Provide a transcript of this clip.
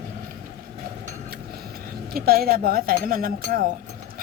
ที่ปาริดาบอกให้ใส่น้ำมันนำข้าว